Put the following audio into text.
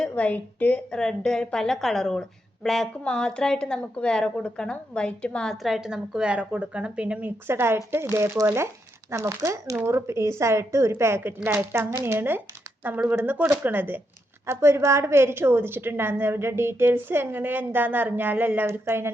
White, red, പല കളറുകൾ. Black മാത്രമായിട്ട് നമുക്ക് വേറെ കൊടുക്കണം, വൈറ്റ് മാത്രമായിട്ട് നമുക്ക് വേറെ കൊടുക്കണം. പിന്നെ മിക്സഡ് ആയിട്ട് ഇതേപോലെ നമുക്ക് 100 പീസായിട്ട് ഒരു പാക്കറ്റിലായിട്ട് അങ്ങനെയാണ് നമ്മൾ ഇവിടുന്ന് കൊടുക്കുന്നത്. അപ്പോൾ ഒരുപാട് പേര് ചോദിച്ചിട്ടുണ്ടായിരുന്നു അവരുടെ ഡീറ്റെയിൽസ് എങ്ങനെ എന്താണെന്ന് അറിഞ്ഞാൽ എല്ലാവർക്കും.